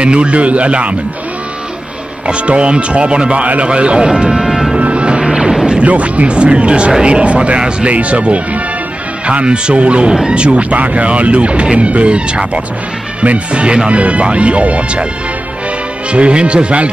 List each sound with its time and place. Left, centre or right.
0.0 s speech: right
2.2 s speech: right
4.4 s vehicle: centre
4.7 s music: right
5.2 s music: centre
5.9 s speech: right
16.1 s speech: right